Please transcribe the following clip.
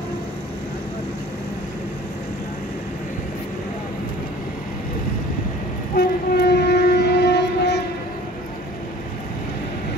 (no speech)